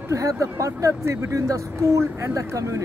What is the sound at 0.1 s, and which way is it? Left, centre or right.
Speech, right.